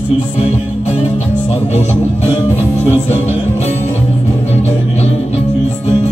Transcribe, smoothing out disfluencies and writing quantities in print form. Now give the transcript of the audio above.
Süzmeyi sarhoşum ben çözemem. Zülfleri.